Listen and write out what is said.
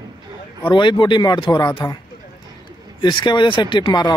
और वही बॉडी में अर्थ हो रहा था, इसके वजह से टिप मार रहा।